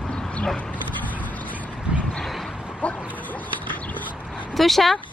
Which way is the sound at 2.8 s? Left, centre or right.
Left.